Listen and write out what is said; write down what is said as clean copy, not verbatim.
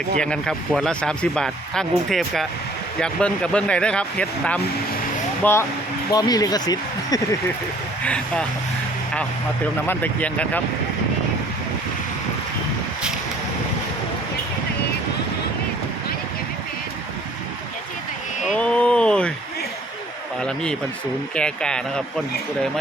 เกียงกันครับขวดละ 30 บาททางกรุงเทพก็อยากเบิ้งกับเบิ้งได้นะครับเฮ็ดตาม บ่มีลิขสิทธิ์ เอามาเติมน้ำมันตะเกียงกันครับ โอ้ย บารมีมันสูงแก่กล้านะครับคนผู้ใดมา